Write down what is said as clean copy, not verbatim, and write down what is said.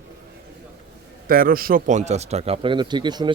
1350 টাকা। আপনারা কিন্তু ঠিকই শুনে।